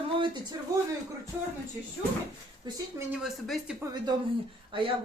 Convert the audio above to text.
Замовити червону ікру, чорну чи щуки, пишіть мені в особисті повідомлення. А я